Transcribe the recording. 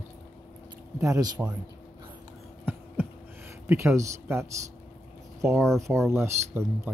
That is fine. Because that's far, far less than